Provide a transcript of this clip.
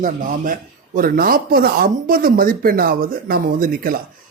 நாம ஒரு 40-50 மதிப்பெண்ணாவது நாம் வந்து நிற்கலாம்.